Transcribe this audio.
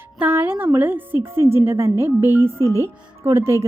താഴെ നമ്മൾ 6 ഇഞ്ചിന്റെ തന്നെ ബേസിൽ കൊടുത്തേക്കുന്നത്.